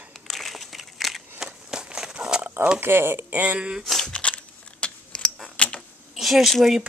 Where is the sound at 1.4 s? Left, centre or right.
Centre.